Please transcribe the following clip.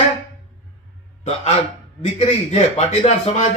તો આ દીકરી જે પાટીદાર સમાજ.